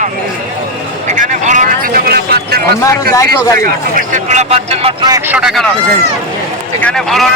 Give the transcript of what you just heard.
এখানে ভলোরের জুতোগুলো পাচ্ছেন মাত্র 130 টাকা, টুপির সেটগুলো পাচ্ছেন মাত্র 100 টাকা। এখানে ভলোরের।